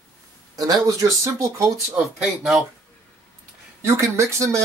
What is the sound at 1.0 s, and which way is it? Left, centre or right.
Speech, right.